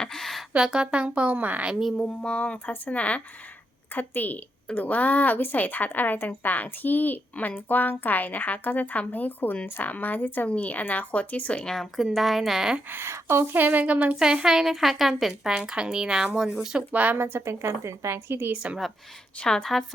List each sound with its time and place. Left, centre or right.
0.0 s a sound: centre
0.5 s speech: centre; by 1.7 s right
2.2 s speech: left
3.9 s a woman's voice: left
10.5 s speech: left
11.6 s a woman's voice: centre
12.9 s a woman's voice: right
13.5 s speech: right
14.4 s speech: centre
16.9 s speech: right
17.2 s a woman's voice: right
18.5 s speech: right
19.4 s a woman's voice: centre